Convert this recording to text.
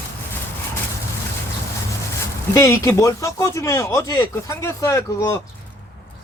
근데 이렇게 뭘 섞어주면 어제 그 삼겹살 그거.